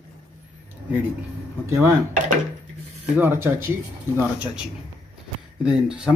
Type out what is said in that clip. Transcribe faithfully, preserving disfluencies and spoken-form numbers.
Ready. ஓகேவா? இதுவும் அரைச்சாச்சு, இதுவும் அரைச்சாச்சு. இது.